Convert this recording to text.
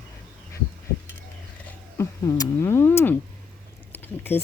อื้อหือ คือ